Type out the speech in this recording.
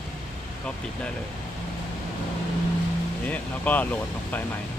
ก็ปิดได้เลย ทีนี้เราก็โหลดลงไปใหม่